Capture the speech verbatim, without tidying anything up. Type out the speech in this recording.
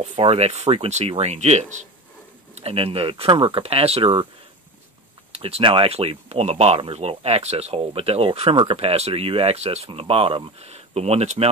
Far that frequency range is. And then the trimmer capacitor, it's now actually on the bottom. There's a little access hole, but that little trimmer capacitor you access from the bottom, the one that's mounted